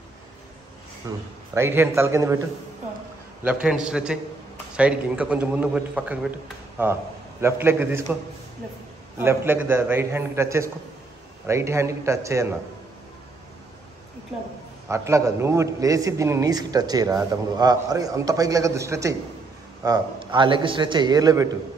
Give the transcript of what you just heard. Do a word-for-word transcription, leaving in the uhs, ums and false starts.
Right hand తల కింద పెట్టు, left hand stretch అయ్యి సైడ్కి, ఇంకా కొంచెం ముందుకు పెట్టు, పక్కకు పెట్టు. లెఫ్ట్ లెగ్ తీసుకో, left leg right హ్యాండ్కి టచ్ చేసుకో, రైట్ హ్యాండ్కి టచ్ చేయన్నా. అట్లా కాదు, నువ్వు లేచి దీన్ని నీస్కి టచ్ చేయరా తమ్ముడు. అరే అంత పైకి లేకద్దు, స్ట్రెచ్ అయ్యి, ఆ లెగ్ స్ట్రెచ్ అయ్యి ఎయిర్లో పెట్టు.